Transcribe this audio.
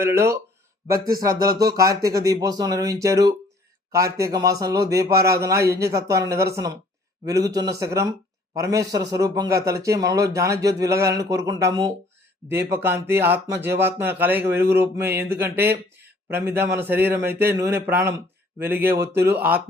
భక్తి శ్రద్ధలతో కార్తీక దీపోత్సవం నిర్వహించారు. కార్తీక మాసంలో దీపారాధన యజ్ఞతత్వానికి నిదర్శనం. వెలుగుతున్న శిఖరం పరమేశ్వర స్వరూపంగా తలచి మనలో జ్ఞానజ్యోతి వెలగాలని కోరుకుంటాము. దీపకాంతి ఆత్మ జీవాత్మ కలయిక వెలుగు రూపమే. ఎందుకంటే ప్రమిద మన శరీరం అయితే నూనె ప్రాణం, వెలిగే ఒత్తులు ఆత్మ.